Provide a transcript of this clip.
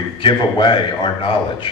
Give away our knowledge.